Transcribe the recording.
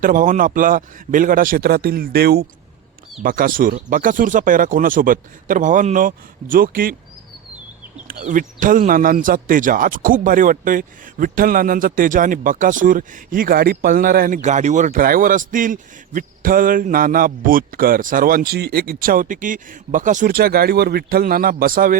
तर भावांनो, आपला बैलगाडा क्षेत्रातील देव बकासूर, बकासूरचा पैरा कोणासोबत? तर भावांनो, जो की विठ्ठल नानांचा तेजा. आज खूप भारी वाटतोय. विठ्ठल नानांचा तेजा आणि बकासूर ही गाडी पळणार आहे आणि गाडीवर ड्रायव्हर असतील विठ्ठल नाना बोतकर. सर्वांची एक इच्छा होती की बकासूरच्या गाडीवर विठ्ठल नाना बसावे.